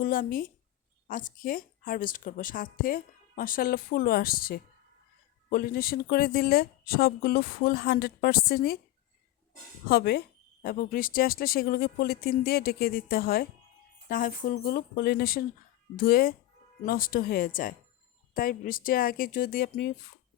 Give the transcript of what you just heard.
আমি আজকে হারভেস্ট করব। সাথে মাশাআল্লাহ ফুলও আসছে। পলিনেশন করে দিলে সবগুলো ফুল 100%ই হবে এবং বৃষ্টি আসলে সেগুলোকে পলিথিন দিয়ে ডেকে দিতে হয়, না হয় ফুলগুলো পলিনেশন ধুয়ে নষ্ট হয়ে যায়। তাই বৃষ্টির আগে যদি আপনি